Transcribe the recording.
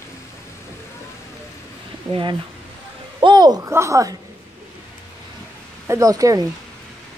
Man. Oh, God. That dog scared me.